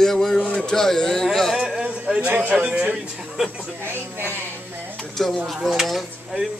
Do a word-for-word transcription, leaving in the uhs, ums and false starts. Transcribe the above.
Yeah, what do you want me to tell you? There you go. I, I, I, I didn't tell you. You tell me what's going on. I didn't.